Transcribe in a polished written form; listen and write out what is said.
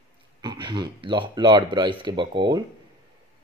Lord Bryce के बकौल।